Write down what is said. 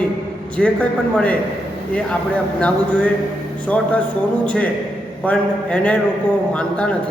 જે કંઈ પણ મળે એ આપણે અપનાવવું જોઈએ. 100% સોનું છે, પણ એને લોકો માનતા નથી.